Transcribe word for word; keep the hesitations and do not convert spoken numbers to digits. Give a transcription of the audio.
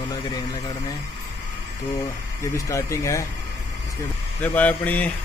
लग रहे हैं लगड़ने, तो ये भी स्टार्टिंग है। इसके बाद भाई अपनी।